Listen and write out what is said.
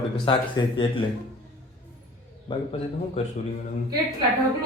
શાક છે તે એટલે. બાકી પછી તો શું કરશું રીંગણાનું? કેટલા ઢગલો.